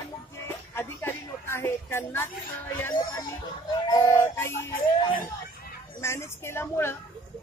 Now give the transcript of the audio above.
जे अधिकारी लोक आहेत त्यांनाच या लोकांनी काही मॅनेज केल्यामुळं.